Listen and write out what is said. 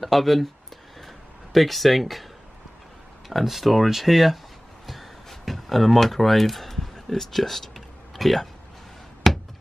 Oven, big sink and storage here, and the microwave is just here.